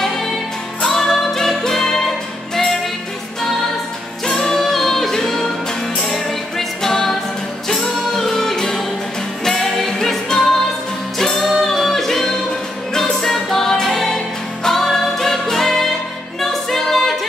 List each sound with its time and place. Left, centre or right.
0.8 s music: centre
4.3 s music: centre
11.4 s a capella: centre
12.9 s music: centre